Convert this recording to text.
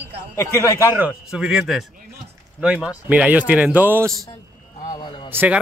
Es que no hay carros suficientes. No hay más. Mira, ellos tienen dos. Ah, vale, vale. Se